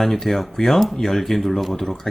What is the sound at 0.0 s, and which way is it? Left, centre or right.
Speech, centre.